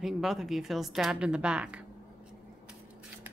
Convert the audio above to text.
I think both of you feel stabbed in the back.